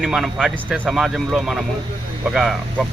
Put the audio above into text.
మనం పాటిస్తే సమాజంలో మనము ఒక గొప్ప.